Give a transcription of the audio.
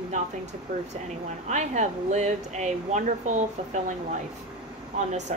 Nothing to prove to anyone. I have lived a wonderful, fulfilling life on this earth.